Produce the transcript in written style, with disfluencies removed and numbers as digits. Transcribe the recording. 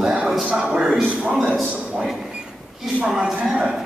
That, but it's not where he's from that's the point. He's from Montana.